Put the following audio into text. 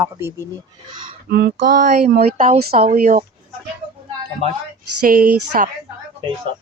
Ako bibili. 唔該，每兜瘦肉 How much? 40。 40。